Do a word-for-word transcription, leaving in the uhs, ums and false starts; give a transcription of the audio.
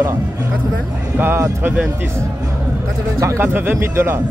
quatre-vingts? quatre-vingt-dix. quatre-vingt-dix quatre-vingt mille dollars.